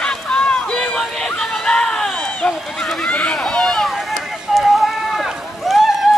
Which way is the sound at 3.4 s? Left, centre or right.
Centre.